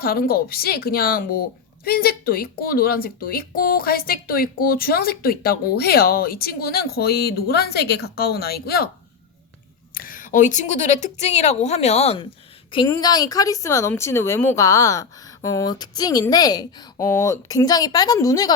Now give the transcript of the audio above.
다른 거 없이 그냥 뭐 흰색도 있고 노란색도 있고 갈색도 있고 주황색도 있다고 해요. 이 친구는 거의 노란색에 가까운 아이고요. 이 친구들의 특징이라고 하면 굉장히 카리스마 넘치는 외모가 특징인데 굉장히 빨간 눈을